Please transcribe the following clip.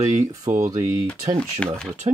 For the tensioner.